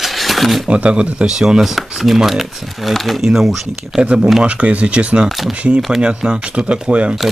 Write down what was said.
И вот так вот это все у нас снимается. Давайте и наушники. Эта бумажка, если честно, вообще непонятно, что такое.